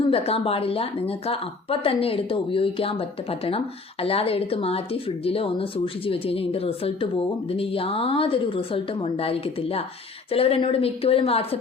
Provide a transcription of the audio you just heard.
വെക്കാൻ പാടില്ല. നിങ്ങൾക്ക് അപ്പം തന്നെ എടുത്ത് ഉപയോഗിക്കാൻ പറ്റണം. അല്ലാതെ എടുത്ത് മാറ്റി ഫ്രിഡ്ജിലോ ഒന്ന് സൂക്ഷിച്ച് വെച്ച് കഴിഞ്ഞാൽ ഇതിന്റെ റിസൾട്ട് പോകും. ഇതിന് യാതൊരു റിസൾട്ടും ഉണ്ടായിരിക്കത്തില്ല. ചിലവരെന്നോട് മിക്കവരും വാട്സപ്പ്.